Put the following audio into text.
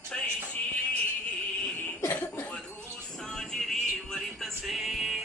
तैशी वधू साजिरी वरितसे.